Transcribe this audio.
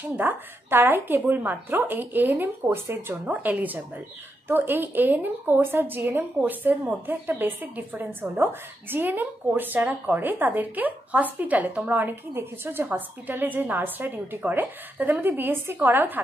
বাসিন্দা, তারাই কেবলমাত্র এই এএনএম কোর্সের জন্য এলিজেবল। তো এই এএনএম কোর্স আর জিএনএম কোর্সের মধ্যে একটা বেসিক ডিফারেন্স হলো, জিএনএম কোর্স যারা করে তাদেরকে হসপিটালে, তোমরা অনেকেই দেখেছো যে হসপিটালে যে নার্সরা ডিউটি করে তাদের মধ্যে বিএসসি করাও থাকে।